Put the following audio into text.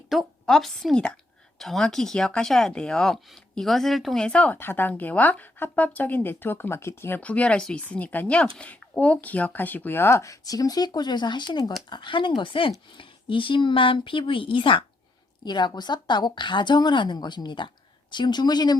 또 없습니다. 정확히 기억하셔야 돼요. 이것을 통해서 다단계와 합법적인 네트워크 마케팅을 구별할 수 있으니까요. 꼭 기억하시고요. 지금 수익구조에서 하는 것은 20만 PV 이상이라고 썼다고 가정을 하는 것입니다. 지금 주무시는